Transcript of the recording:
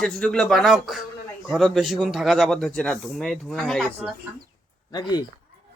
গুলো বানাওক, ঘরত বেশিক্ষণ থাকা যাবার হচ্ছে না, ধুমে ধুমে হয়ে গেছে নাকি।